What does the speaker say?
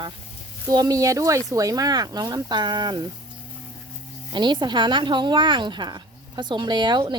ตัวเมียด้วยสวยมากน้องน้ำตาล อันนี้สถานะท้องว่างค่ะ ผสมแล้ว